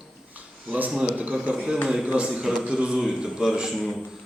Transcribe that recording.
Власне, така картина якраз і характеризує теперішню